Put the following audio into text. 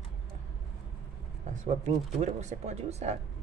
A sua pintura você pode usar.